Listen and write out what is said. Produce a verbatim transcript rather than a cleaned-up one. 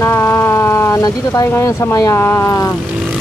Na nandito tayo ngayon sa may uh,